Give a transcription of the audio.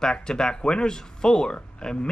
Back-to-back winners for